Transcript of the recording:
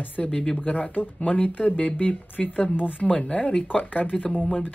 Masa baby bergerak tu, monitor baby fetal movement, eh, recordkan fetal movement.